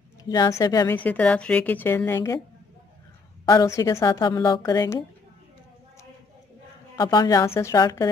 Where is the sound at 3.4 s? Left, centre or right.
Centre.